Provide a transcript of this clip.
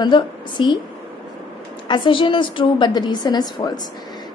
வந்து C. Assertion is true but the reason is false.